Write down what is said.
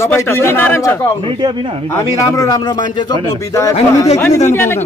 हामी राम्रो राम्रो मान्छे छौँ, म विधायक।